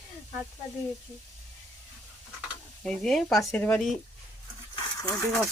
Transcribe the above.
হাত পা ধুয়েছি। এই যে পাশের বাড়ি ওদের।